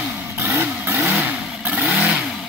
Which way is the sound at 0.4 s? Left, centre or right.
Right.